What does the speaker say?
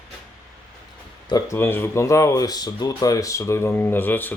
Tak to będzie wyglądało, jeszcze duta, jeszcze dojdą inne rzeczy.